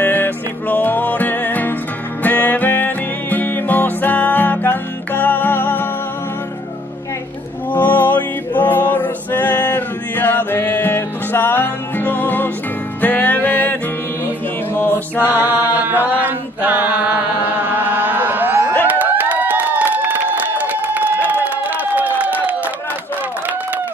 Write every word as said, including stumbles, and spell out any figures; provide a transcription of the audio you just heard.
Y flores te venimos a cantar. Hoy por ser día de tus santos te venimos a cantar.